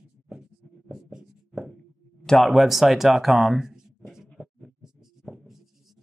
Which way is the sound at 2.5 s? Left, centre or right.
Centre.